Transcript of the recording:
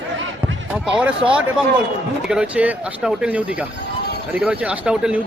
এবং পাওয়ারের শট এবং গোল। এদিকে রয়েছে আষ্টা হোটেল নিউ দীঘা, এদিকে রয়েছে আষ্টা হোটেল নিউ।